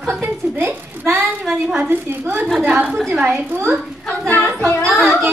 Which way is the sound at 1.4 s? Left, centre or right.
Centre.